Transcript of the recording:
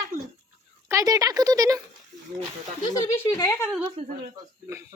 काहीतरी टाकत होते ना. दुसरी पिशवी काय एखादच बसलं सगळं.